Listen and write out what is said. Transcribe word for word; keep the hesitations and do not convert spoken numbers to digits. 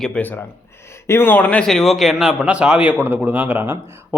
பேசுகிறாங்க. இவங்க உடனே சரி ஓகே என்ன அப்படின்னா சாவியை கொண்டு வந்து கொடுங்கங்கிறாங்க.